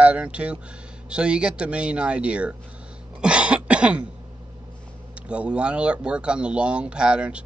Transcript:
Pattern too, so you get the main idea. But we want to work on the long patterns.